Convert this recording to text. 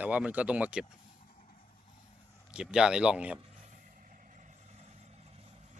แต่ว่ามันก็ต้องมาเก็บ หญ้าในร่องนี่ครับ